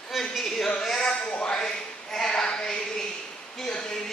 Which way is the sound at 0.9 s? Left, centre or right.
Left.